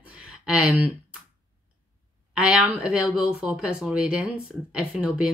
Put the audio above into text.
I am available for personal readings. Everything will be in